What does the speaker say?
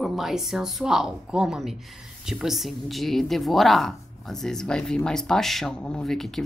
Mais sensual, coma-me. Tipo assim, de devorar. Às vezes vai vir mais paixão. Vamos ver o que que